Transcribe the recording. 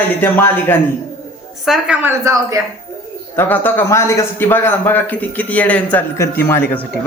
राहिली त्या मालिकानी. सारखा मला जाऊ द्या. तका तका मालिकासाठी बघा ना, बघा किती किती येड्या चालली करते मालिकासाठी.